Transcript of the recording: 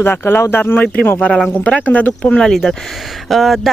Dacă l-au, dar noi primăvara l-am cumpărat când aduc pom la Lidl. Da.